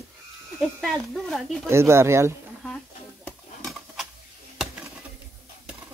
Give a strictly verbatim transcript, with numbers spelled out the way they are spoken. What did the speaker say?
Está duro aquí porque... Es barrial. Ajá.